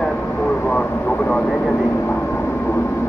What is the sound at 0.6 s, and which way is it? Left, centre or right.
Vehicle, left.